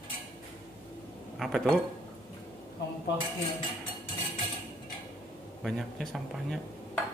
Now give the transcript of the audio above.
Apa tuh? Sampahnya. Banyaknya sampahnya.